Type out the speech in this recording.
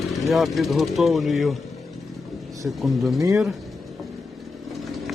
Я підготовлюю секундомір.